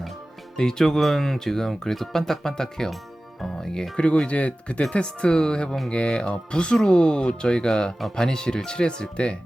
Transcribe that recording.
이쪽은 지금 그래도 반딱반딱해요. 이게 그리고 이제 그때 테스트 해본 게 붓으로 저희가 varnish를 칠했을 때.